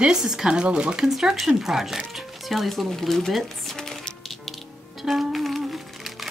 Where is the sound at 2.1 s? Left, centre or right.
Centre.